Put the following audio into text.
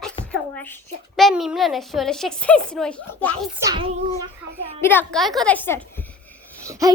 Ben miyim lan eşşoğlu eşek? Sensin o eşek. Bir dakika arkadaşlar.